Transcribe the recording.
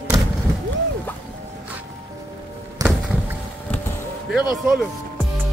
Der war solid.